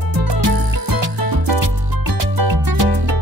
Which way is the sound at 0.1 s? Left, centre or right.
Right.